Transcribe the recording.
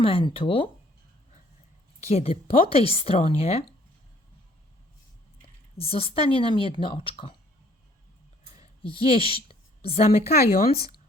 Momentu, kiedy po tej stronie zostanie nam jedno oczko. Jeśli zamykając,